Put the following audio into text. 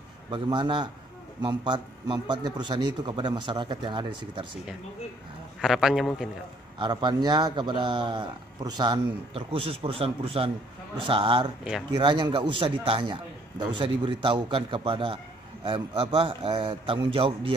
Bagaimana manfaatnya perusahaan itu kepada masyarakat yang ada di sekitar sini. Ya. Harapannya mungkin, Kak? Harapannya kepada perusahaan, terkhusus perusahaan-perusahaan besar, kiranya nggak usah ditanya, nggak usah diberitahukan kepada tanggung jawab dia.